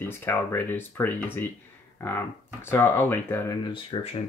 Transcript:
these calibrated. It's pretty easy. So I'll link that in the description.